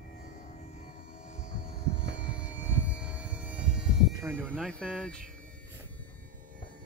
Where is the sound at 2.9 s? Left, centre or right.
Centre.